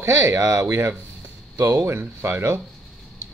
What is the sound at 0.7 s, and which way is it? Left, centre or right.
Speech, right.